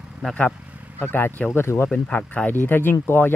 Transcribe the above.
นะครับผักกาดเขียวก็ถือว่าเป็นผักขายดี ถ้ายิ่งกอ